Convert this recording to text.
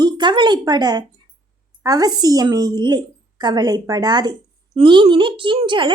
கவலைப்பட அவசியமே இல்லை. கவலைப்படாதே. நீ நினைக்கின்ற.